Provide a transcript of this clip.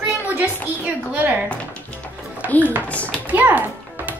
Cream will just eat your glitter. Eat? Yeah.